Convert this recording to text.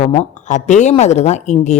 அதே மாதிரி தான் இங்கேயும்.